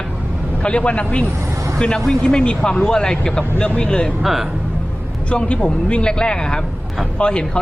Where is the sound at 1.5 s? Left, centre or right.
Right.